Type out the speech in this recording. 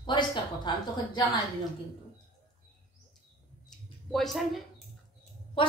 পরিষ্কার কথা, আমি তোকে জানাই দিলাম কিন্তু। পয়সা নেই।